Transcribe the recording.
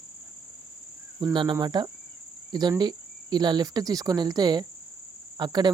ఉందన్నమాట. ఇదండి, ఇలా లెఫ్ట్ తీసుకొని వెళ్తే అక్కడే.